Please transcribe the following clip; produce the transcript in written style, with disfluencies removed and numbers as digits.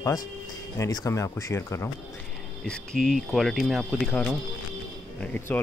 पास, and इसका मैं आपको शेयर कर रहा हूँ। इसकी क्वालिटी मैं आपको दिखा रहा हूँ। It's all.